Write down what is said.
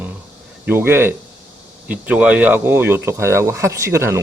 요게 이쪽 아이하고 요쪽 아이하고 합식을 하는.